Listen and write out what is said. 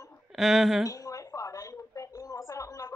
He know him father, he know say nothing not.